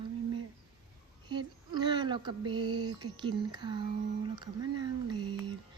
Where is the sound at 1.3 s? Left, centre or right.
Centre.